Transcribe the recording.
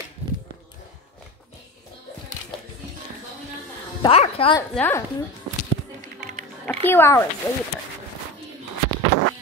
Back at them. A few hours later.